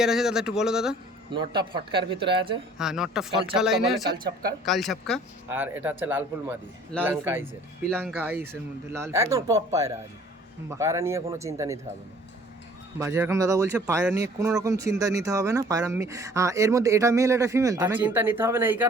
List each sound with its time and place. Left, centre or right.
0.0 s speech: centre
1.3 s speech: centre
2.7 s speech: centre
7.9 s speech: centre
8.2 s speech: centre
13.0 s speech: centre